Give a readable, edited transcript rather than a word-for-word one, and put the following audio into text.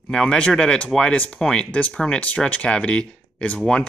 Now measured at its widest point, this permanent stretch cavity is 1.